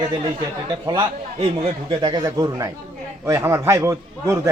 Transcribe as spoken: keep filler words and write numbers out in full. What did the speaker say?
এটা খোলা, এই মুখে ঢুকে দেখে যে গরু নাই। ওই আমার ভাই বউ গরু।